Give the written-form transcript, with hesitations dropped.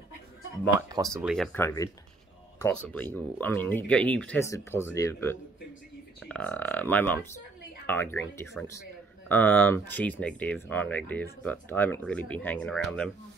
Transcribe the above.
might possibly have COVID. Possibly. I mean, he tested positive, but my mum's arguing difference. She's negative, I'm negative, but I haven't really been hanging around them.